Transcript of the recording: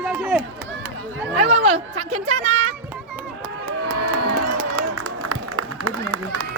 다시. 아이고, 아이고, 자, 괜찮아.